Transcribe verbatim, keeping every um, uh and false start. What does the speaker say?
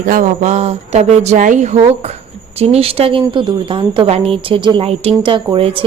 বাবা। তবে যাই হোক, জিনিসটা কিন্তু দুর্দান্ত বানিয়েছে, যে লাইটিংটা করেছে।